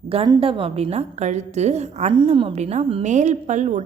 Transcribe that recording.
கண்டம் அப்படின்னா கழுத்து, அன்னம் அப்படின்னா மேல் பல்.